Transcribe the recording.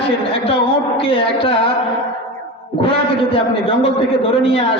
আসেন, একটা উটকে, একটা ঘোড়াকে যদি আপনি জঙ্গল থেকে ধরে নিয়ে আসেন।